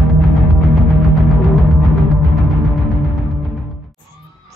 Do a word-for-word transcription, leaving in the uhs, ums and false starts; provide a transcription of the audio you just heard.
(no speech)